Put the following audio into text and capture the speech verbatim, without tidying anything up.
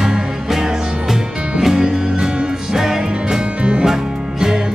Guess you say, what can